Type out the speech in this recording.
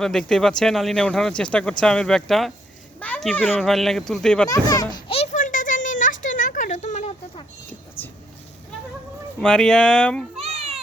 দেখতেই পাচ্ছেন আলিনা ওঠানোর চেষ্টা করছে আমের ব্যাগটা, কি পরিমাণ আলিনাকে তুলতেই পারতেছে না। এই ফুলটা জানি নষ্ট না করো, তোমার হাতে থাক। ঠিক আছে মারিয়াম।